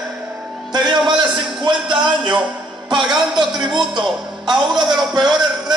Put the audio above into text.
Tenía más de 50 años pagando tributo a uno de los peores reyes.